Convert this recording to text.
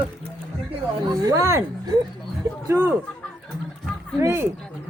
One, two, three.